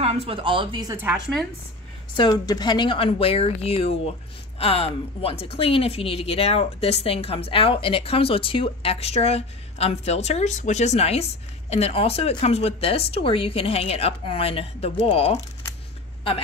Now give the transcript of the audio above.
Comes with all of these attachments. So depending on where you want to clean, if you need to get out, this thing comes out, and it comes with two extra filters, which is nice. And then also it comes with this to where you can hang it up on the wall.